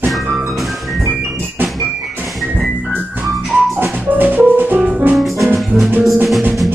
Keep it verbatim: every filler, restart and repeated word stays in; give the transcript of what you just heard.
(no speech)